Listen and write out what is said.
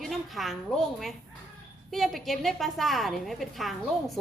อยู่นำข้างโลงแหม คือยังไปเก็บในป่าช้านี่แหม เป็นข้างโลงศ